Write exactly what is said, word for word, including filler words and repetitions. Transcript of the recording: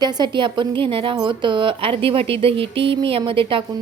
त्यासाठी आपण घेणार आहोत अर्धी वाटी दही, ती मी यामध्ये टाकून.